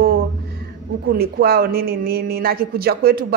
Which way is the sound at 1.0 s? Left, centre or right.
Right.